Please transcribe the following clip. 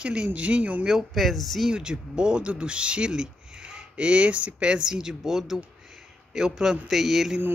Que lindinho o meu pezinho de boldo do Chile. Esse pezinho de boldo, eu plantei ele.